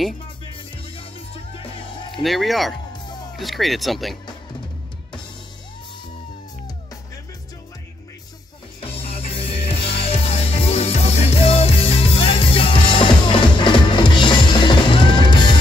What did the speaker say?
And there we are. Just created something.